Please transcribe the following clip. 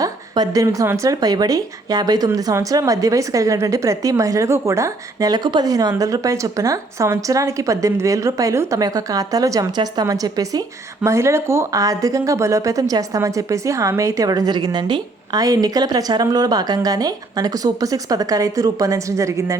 18 సంవత్సరాలు పైబడి 59 సంవత్సరాల మధ్య వయసు కలిగినటువంటి ప్రతి మహిళలకు కూడా నెలకు 1500 రూపాయలు చొప్పున సంవత్సరానికి 18,000 రూపాయలు తమ యొక్క ఖాతాలో జమ చేస్తామని చెప్పేసి, మహిళలకు ఆర్థికంగా బలోపేతం చేస్తామని చెప్పేసి హామీ అయితే ఇవ్వడం జరిగిందండి. ఆ ఎన్నికల ప్రచారంలో భాగంగానే మనకు సూపర్ 6 పథకాలు అయితే రూపొందించడం జరిగిందండి.